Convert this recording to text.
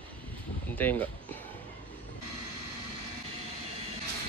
అంతే ఇంకా.